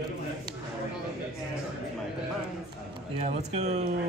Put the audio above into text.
Yeah, let's go.